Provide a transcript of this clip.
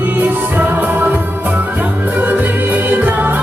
Як людина.